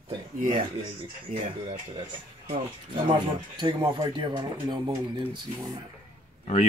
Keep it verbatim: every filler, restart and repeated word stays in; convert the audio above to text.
Thing. Yeah. Yeah, you can't Yeah. do it after that though. So I Well, now we know. might as well take them off right there if I don't, you know, boom, and then see where I'm at. Are you?